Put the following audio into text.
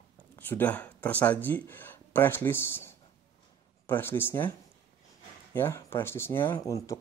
Sudah tersaji price listnya ya, price listnya untuk.